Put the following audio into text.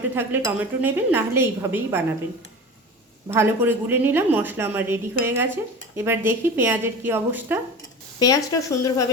থাকলে টমেটো নেবেন, না হলে এইভাবেই বানাবেন। ভালো করে গুলে নিলাম, মশলা আমার রেডি হয়ে গেছে। এবার দেখি পেঁয়াজের কি অবস্থা। পেঁয়াজটা সুন্দরভাবে।